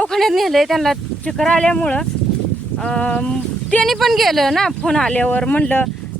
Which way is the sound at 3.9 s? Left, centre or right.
Centre.